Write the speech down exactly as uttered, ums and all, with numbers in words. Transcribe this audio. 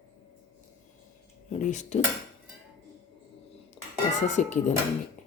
ನೋಡಿ, ಇಷ್ಟು ಕಸ ಸಿಕ್ಕಿದೆ ನಮಗೆ.